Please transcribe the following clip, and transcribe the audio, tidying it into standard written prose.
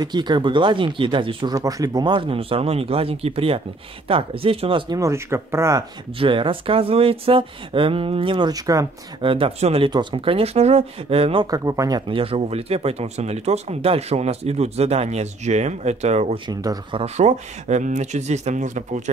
Такие как бы гладенькие, да, здесь уже пошли бумажные, но все равно не гладенькие, приятные. Так, здесь у нас немножечко про Джея рассказывается, немножечко, да, все на литовском, конечно же, но как бы понятно, я живу в Литве, поэтому все на литовском. Дальше у нас идут задания с Джеем, это очень даже хорошо. Значит, здесь нам нужно получать.